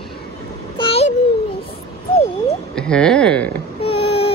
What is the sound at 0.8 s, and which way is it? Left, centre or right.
Babbling, centre.